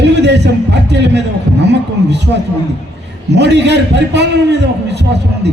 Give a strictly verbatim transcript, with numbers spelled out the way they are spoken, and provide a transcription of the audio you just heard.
తెలుగుదేశం పార్టీల మీద ఒక నమ్మకం, విశ్వాసం ఉంది. మోడీ గారి పరిపాలన మీద ఒక విశ్వాసం ఉంది.